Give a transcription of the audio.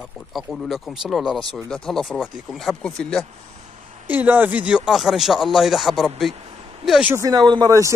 أقول لكم صلوا على رسول الله، تهلاو في رواحتكم، نحبكم في الله. إلى فيديو آخر ان شاء الله إذا حب ربي. اللي يشوف فينا أول مرة.